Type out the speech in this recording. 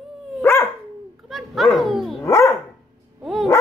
Come on. Oh.